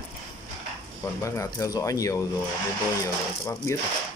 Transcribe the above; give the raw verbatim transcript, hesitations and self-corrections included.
Còn bác nào theo dõi nhiều rồi, bên tôi nhiều rồi các bác biết rồi.